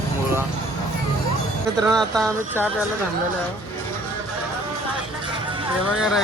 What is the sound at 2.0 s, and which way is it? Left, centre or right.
Speech, centre.